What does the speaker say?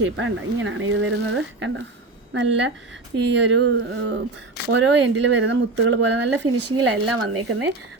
Shape കണ്ടോ, ഇങ്ങനെയാണ് ഇത് വരുന്നത് കണ്ടോ. നല്ല ഈ ഒരു ഓരോ എൻഡിൽ വരുന്ന മുത്തുകൾ പോലെ നല്ല ഫിനിഷിങ്ങിലെല്ലാം വന്നേക്കുന്നത്.